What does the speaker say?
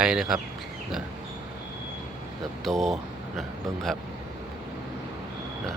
นะครับนะ เติบโตนะเบิ่งครับ นะ